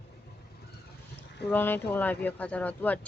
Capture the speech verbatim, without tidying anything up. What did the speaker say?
ဘူးလုံးလေးထုတ်လိုက်ပြီးအခါကျတော့ သူက